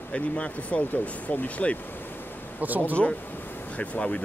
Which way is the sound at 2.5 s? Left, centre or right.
Right.